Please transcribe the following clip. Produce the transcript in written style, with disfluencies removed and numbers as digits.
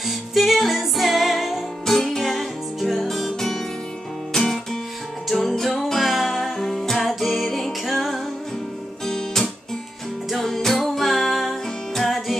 Feel as empty as a drum. I don't know why I didn't come. I don't know why I didn't.